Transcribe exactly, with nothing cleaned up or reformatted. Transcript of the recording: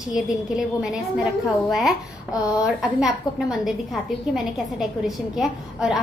चाहिए दिन के लिए, वो मैंने इसमें रखा हुआ है। और अभी मैं आपको अपना मंदिर दिखाती हूँ कि मैंने कैसे डेकोरेशन किया है। और।